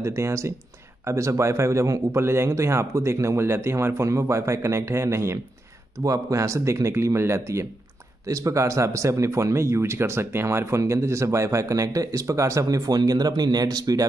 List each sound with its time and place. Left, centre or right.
0.0 s speech: right